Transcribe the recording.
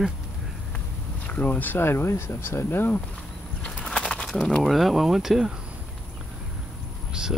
Growing sideways, upside down. Don't know where that one went to. So.